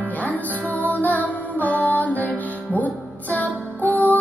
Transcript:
하얀 손 한 번을 못 잡고.